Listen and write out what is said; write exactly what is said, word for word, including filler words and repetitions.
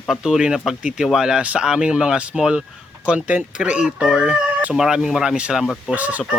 Patuloy na pagtitiwala sa aming mga small content creator. So maraming maraming salamat po sa support.